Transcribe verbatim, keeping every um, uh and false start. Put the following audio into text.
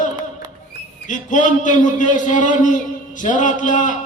की कोणते मुद्दे शहरांनी शहरातल्या.